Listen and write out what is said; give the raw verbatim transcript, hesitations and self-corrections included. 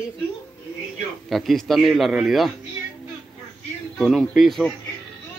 Aquí está, mire, la realidad. Con un piso.